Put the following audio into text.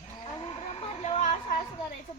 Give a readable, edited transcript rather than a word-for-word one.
आणि ड्रम भरल्यावर असं असं करायचं.